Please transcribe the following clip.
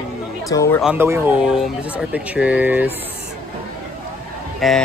So we're on the way home. This is our pictures. And